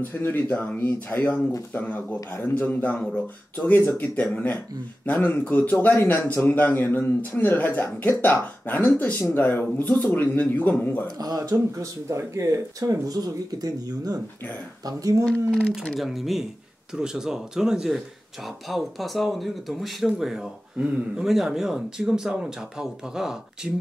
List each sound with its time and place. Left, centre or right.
0.0 s a man's voice: left
11.1 s speech: right
11.3 s speech: right
14.9 s speech: right
15.2 s speech: centre
16.0 s speech: centre